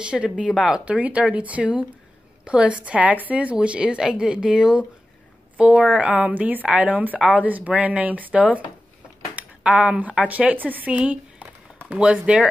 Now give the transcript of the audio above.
Should be about $332 plus taxes, which is a good deal for these items, all this brand name stuff. I checked to see was there